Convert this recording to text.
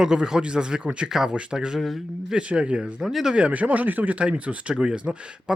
Wychodzi za zwykłą ciekawość, także wiecie, jak jest. No nie dowiemy się, może niech to będzie tajemnicą, z czego jest. No, pan